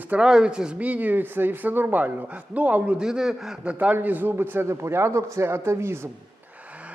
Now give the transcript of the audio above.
Стираються, змінюються і все нормально. Ну, а в людини натальні зуби — це не порядок, це атавізм.